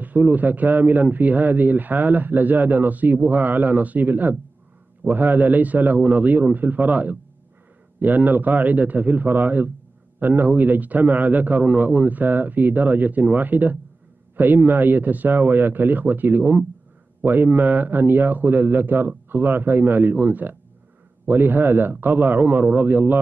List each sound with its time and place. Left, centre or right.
0.0 s a man's voice: right